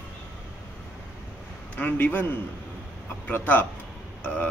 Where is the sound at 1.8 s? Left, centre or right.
Left.